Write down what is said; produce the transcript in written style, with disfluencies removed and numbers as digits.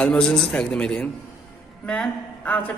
Müəllim, özünüzü təqdim eləyin. Mən Ağca.